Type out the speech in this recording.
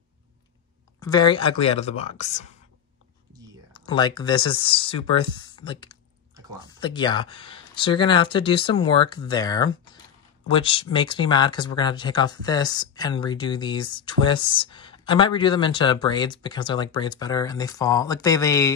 Very ugly out of the box. Yeah. Like this is super, like a clump. Like, yeah. So you're gonna have to do some work there, which makes me mad because we're gonna have to take off this and redo these twists. I might redo them into braids because they're like braids better and they fall, like they